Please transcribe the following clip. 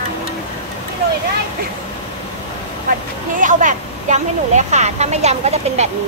พี่เลยได้ พี่เอาแบบยำให้หนูเลยค่ะ ถ้าไม่ยำก็จะเป็นแบบนี้